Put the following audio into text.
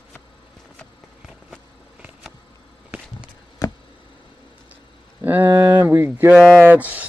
And we got